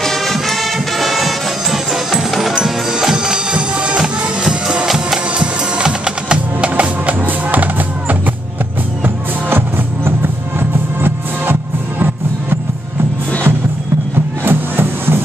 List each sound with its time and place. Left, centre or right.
0.0 s music: centre
5.8 s music: centre
11.0 s music: right
14.4 s music: right